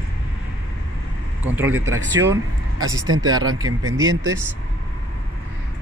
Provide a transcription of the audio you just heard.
Control de tracción, asistente de arranque en pendientes.